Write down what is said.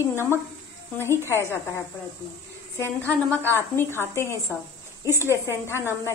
नमक नहीं खाया जाता है व्रत में, सेंधा नमक आदमी खाते हैं सब, इसलिए सेंधा नमक।